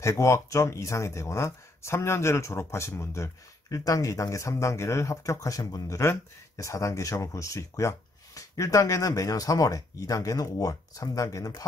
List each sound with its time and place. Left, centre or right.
0.0 s speech: left